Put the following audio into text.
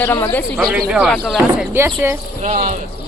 બેસી ગયા છે, થોડાક હવે આ સાઈડ બેસે.